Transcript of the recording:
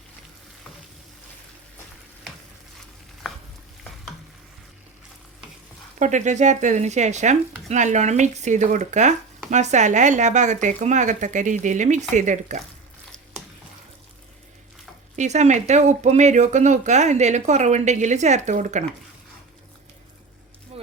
Potato ചേർത്തതിന് ശേഷം നല്ലോണം മിക്സ് ചെയ്ത് കൊടുക്കുക. മസാല എല്ലാ ഭാഗത്തേക്കും ആകത്തക്ക രീതിയിൽ മിക്സ് ചെയ്തെടുക്കുക. ഈ സമയത്ത് ഉപ്പും എരിവൊക്കെ നോക്കുക. എന്തെങ്കിലും കുറവുണ്ടെങ്കിൽ ചേർത്ത് കൊടുക്കണം.